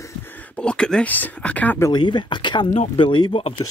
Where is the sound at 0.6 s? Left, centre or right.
Centre.